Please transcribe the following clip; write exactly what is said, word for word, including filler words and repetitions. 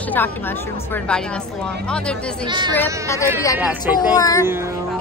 Shiitake Mushrooms for inviting us along on their Disney trip and their V I P Yeah, say tour. Thank you.